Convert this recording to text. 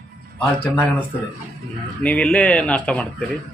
ಭಾಳ ಚೆನ್ನಾಗಿ ಅನ್ನಿಸ್ತದೆ. ನೀವು ಇಲ್ಲೇ ನಾಷ್ಟ ಮಾಡ್ತೀರಿ?